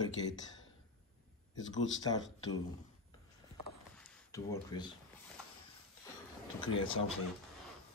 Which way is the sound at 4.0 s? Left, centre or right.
Centre.